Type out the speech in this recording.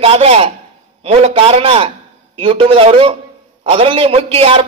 ಆದ್ರೆ ಮೂಲ ಕಾರಣ ಯೂಟ್ಯೂಬ್ದವರು. ಅದರಲ್ಲಿ ಮುಖ್ಯ ಯಾರು?